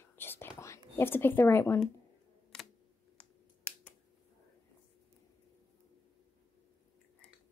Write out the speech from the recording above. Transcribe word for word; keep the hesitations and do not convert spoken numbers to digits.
Just pick one. You have to pick the right one.